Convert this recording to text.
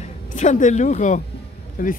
Están de lujo.